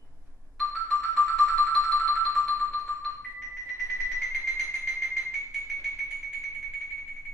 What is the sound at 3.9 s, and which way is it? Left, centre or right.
Music, centre.